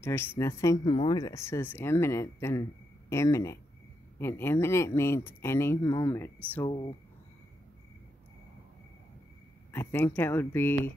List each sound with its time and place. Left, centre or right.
0.0 s speech: centre
9.7 s speech: centre